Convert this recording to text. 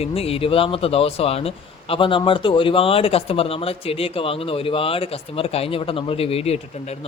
ഇന്ന് 20-ാമത്തെ ദിവസമാണ്. അപ്പോൾ നമ്മുടെ അടുത്ത് ഒരുപാട് കസ്റ്റമർ, നമ്മുടെ ചെടിയൊക്കെ വാങ്ങുന്ന ഒരുപാട് കസ്റ്റമർ കഴിഞ്ഞ വട്ടം നമ്മളൊരു വീഡിയോ ഇട്ടിട്ടുണ്ടായിരുന്നു.